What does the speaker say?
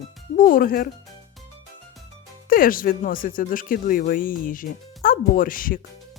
Бургер теж відноситься до шкідливої їжі, а борщик.